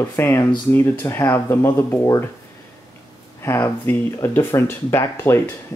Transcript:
Fans needed to have the motherboard have a different backplate.